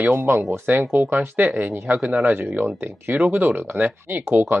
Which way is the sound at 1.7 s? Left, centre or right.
Right.